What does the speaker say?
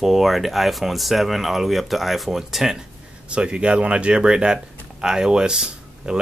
For the iPhone 7 all the way up to iPhone 10. So if you guys want to jailbreak that iOS